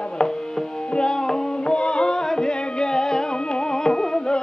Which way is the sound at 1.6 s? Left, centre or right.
Left.